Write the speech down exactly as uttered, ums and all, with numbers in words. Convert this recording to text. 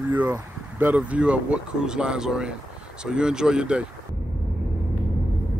You a better view of what cruise lines are in. So you enjoy your day.